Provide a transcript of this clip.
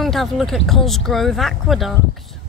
Going to have a look at Cosgrove Aqueduct.